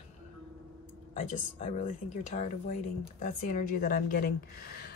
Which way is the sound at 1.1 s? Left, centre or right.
Left.